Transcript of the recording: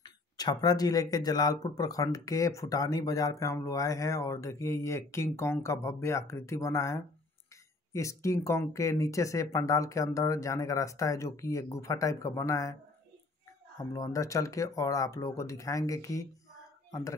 छपरा जिले के जलालपुर प्रखंड के फुटानी बाजार पे हम लोग आए हैं और देखिए ये किंग कॉन्ग का भव्य आकृति बना है। इस किंग कॉन्ग के नीचे से पंडाल के अंदर जाने का रास्ता है जो कि एक गुफा टाइप का बना है। हम लोग अंदर चल के और आप लोगों को दिखाएंगे कि अंदर।